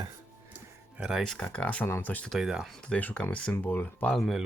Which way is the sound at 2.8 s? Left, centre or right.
Centre.